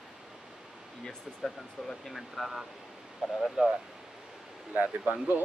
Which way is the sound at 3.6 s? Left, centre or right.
Right.